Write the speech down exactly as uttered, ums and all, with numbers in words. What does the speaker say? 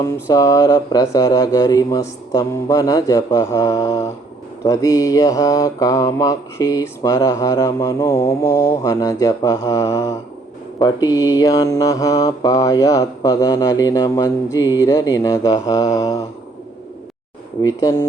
సంసారప్రసరగరిమస్తంభనజపః త్వదీయః Kamakshi స్మరహరమనోమోహనజపః పటీయాన్నః పాయాత్పదనలినమంజీరనినదః. వితన్.